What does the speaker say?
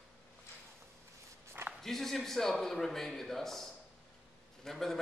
Jesus himself will remain with us. Remember the